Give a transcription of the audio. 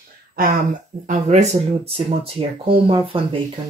Een resolutie moet hier komen vanwege.